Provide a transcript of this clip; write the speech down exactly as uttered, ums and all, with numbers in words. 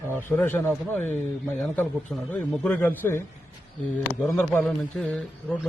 సురేష్ అనే అతను ఈ వెనకాల కూర్చున్నాడు. ఈ ముగ్గురు కలిసి ఈ దురంధరపాలెం నుంచి రోడ్లు.